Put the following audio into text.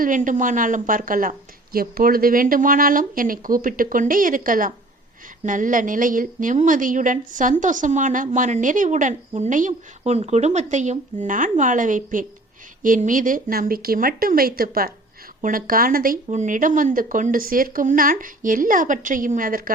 வேண்டுமானாலும் பார்க்கலாம். எப்பொழுது வேண்டுமானாலும் என்னை கூப்பிட்டு கொண்டே இருக்கலாம். நல்ல நிலையில் நிம்மதியுடன் சந்தோஷமான மன நிறைவுடன் உன்னையும் உன் குடும்பத்தையும் நான் வாழ வைப்பேன். என் மீது நம்பிக்கை மட்டும் வைத்துப்பார். உனக்கானதை உன்னிடம் வந்து கொண்டு சேர்க்கும் நான் எல்லாவற்றையும் அதற்கு.